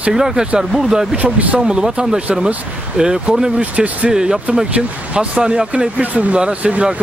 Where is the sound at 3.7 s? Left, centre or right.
Right.